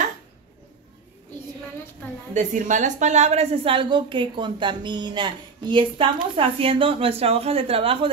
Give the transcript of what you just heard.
Decir malas palabras. Decir malas palabras es algo que contamina. Y estamos haciendo nuestra hoja de trabajo.